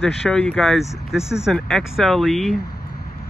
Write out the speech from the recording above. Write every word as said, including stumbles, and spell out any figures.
To show you guys, this is an X L E.